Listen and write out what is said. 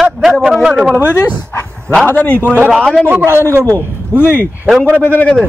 বুঝেছিস? রাহাজানি, তোর রাহাজানি করবো, বুঝলি? এরকম করে বেঁধে রেখে দে।